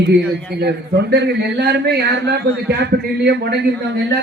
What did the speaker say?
எங்க தொண்டர்கள் எல்லாருமே யாரெல்லாம் கொஞ்சம் கேப் இல்லையோ முடங்கி இருந்தவங்க எல்லாரும்.